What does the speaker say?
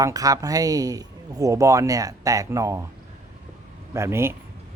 บังคับให้หัวบอลเนี่ยแตกหน่อ แบบนี้